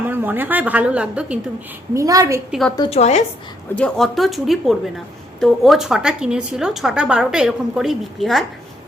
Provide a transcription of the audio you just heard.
আমার মনে হয় ভালো লাগতো, কিন্তু মিনার ব্যক্তিগত চয়েস যে অত চুড়ি পরবে না। তো ও 6টা কিনেছিল, 6টা 12টা এরকম করেই বিক্রি হয়।